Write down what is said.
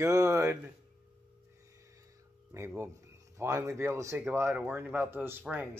Good. Maybe we'll finally be able to say goodbye to worrying about those springs.